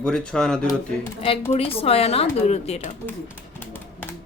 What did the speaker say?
ভরি 6 আনা 2 রতি। 1 ভরি 6 আনা 2 রতি এটা।